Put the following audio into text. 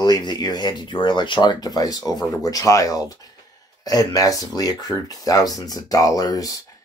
Believe that you handed your electronic device over to a child and massively accrued thousands of dollars.